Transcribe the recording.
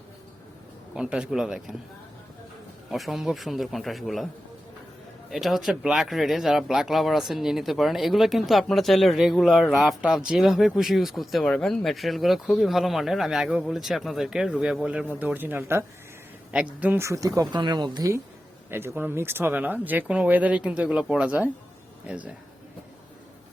কন্ট্রাস্টগুলো দেখেন, অসম্ভব সুন্দর কন্ট্রাস্টগুলো। এটা হচ্ছে ব্ল্যাক রেডে, যারা ব্ল্যাক লাভার আছেন নিয়ে নিতে পারেন। এগুলো কিন্তু আপনারা চাইলে regular, rough tough যেভাবে খুশি ইউজ করতে পারবেন। ম্যাটেরিয়ালগুলো খুবই ভালো মানের। আমি আগেও বলেছি আপনাদেরকে, রুবিয়া বলের মধ্যে অরিজিনালটা একদম সুতি কটনের মধ্যেই, এই যে কোনো মিক্সড হবে না, যে কোনো ওয়েদারেই কিন্তু এগুলো পরা যায়। এই যে।